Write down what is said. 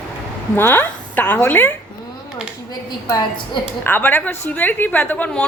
মা তাহলে শিবের কৃপা আছে। আবার এখন শিবের কৃপা, তখন।